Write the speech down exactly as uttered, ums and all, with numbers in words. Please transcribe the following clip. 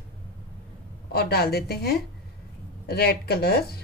और डाल देते हैं रेड कलर।